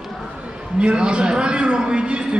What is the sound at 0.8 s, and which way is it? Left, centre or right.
A man's voice, right.